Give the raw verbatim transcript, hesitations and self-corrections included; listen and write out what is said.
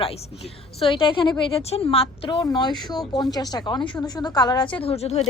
Price. জি। So এটা এখানে পেয়ে যাচ্ছেন মাত্র নয়শো পঞ্চাশ টাকা। অনেক সুন্দর সুন্দর কালার আছে, ধৈর্য ধরে।